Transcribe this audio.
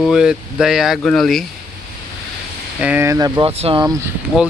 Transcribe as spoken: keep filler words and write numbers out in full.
It diagonally, and I brought some old.